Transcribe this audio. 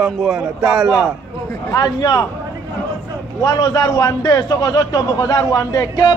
Bango wana tala. Anya wana oza rwandais, soki ozotomboka oza rwandais.